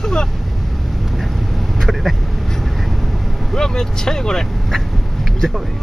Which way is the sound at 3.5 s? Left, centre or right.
Centre.